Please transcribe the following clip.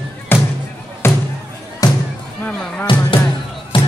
Mama, mama, dai.